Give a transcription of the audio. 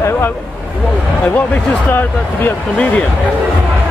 What makes you start to be a comedian?